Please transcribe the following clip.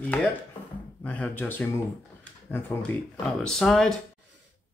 Yep, I have just removed, and from the other side.